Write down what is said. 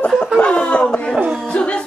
So this